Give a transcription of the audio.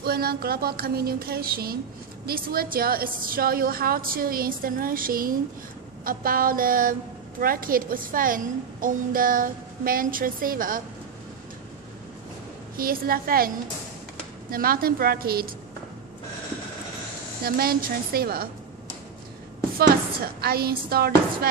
Winner Global Communication. This video is show you how to installation about the bracket with fan on the main transceiver. Here's the fan, the mounting bracket, the main transceiver. First, I install this fan.